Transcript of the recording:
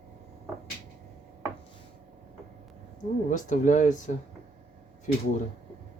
Ну, виставляються фігури.